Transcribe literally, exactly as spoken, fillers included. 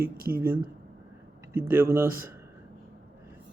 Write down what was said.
Який він іде в нас.